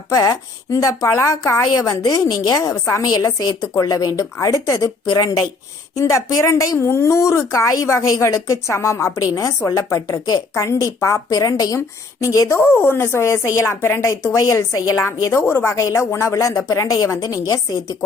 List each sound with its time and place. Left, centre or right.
0.1 s a woman's voice: left
6.0 s a woman's voice: left
8.0 s a woman's voice: left
11.3 s speech: left
11.8 s a woman's voice: left
14.3 s a woman's voice: left
15.3 s a woman's voice: left